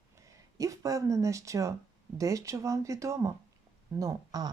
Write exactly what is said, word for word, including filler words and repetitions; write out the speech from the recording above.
І впевнена, що дещо вам відомо. Ну, а